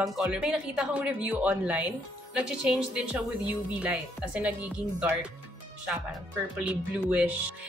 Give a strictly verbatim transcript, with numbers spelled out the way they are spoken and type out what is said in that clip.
Color. May nakita akong review online. Nag-change din siya with U V light. As in, nagiging dark siya, parang purpley bluish.